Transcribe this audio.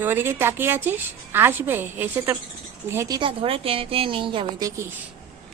ওদিকে তাকিয়ে আছিস, আসবে, এসে তোর ঘেঁটিটা ধরে টেনে টেনে নিয়ে যাবে, দেখিস।